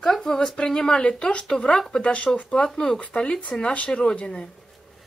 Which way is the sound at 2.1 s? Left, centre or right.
Left.